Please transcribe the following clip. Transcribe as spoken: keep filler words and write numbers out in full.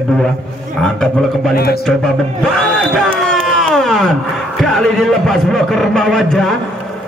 Dua angkat bola kembali mencoba membalaskan. Kali ini lepas bloker Mawaja.